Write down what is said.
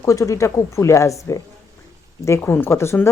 কচুরিটা খুব ফুলে আসবে। দেখুন কত সুন্দর।